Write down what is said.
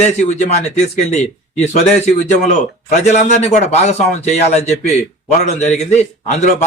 స్వదేశీ ఉద్యమాన్ని తీసుకెళ్లి ఈ స్వదేశీ ఉద్యమంలో ప్రజలందరినీ కూడా భాగస్వామ్యం చేయాలని చెప్పి కోరడం జరిగింది. అందులో.